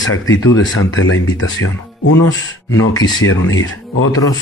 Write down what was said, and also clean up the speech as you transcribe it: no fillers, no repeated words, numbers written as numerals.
Actitudes ante la invitación. Unos no quisieron ir, otros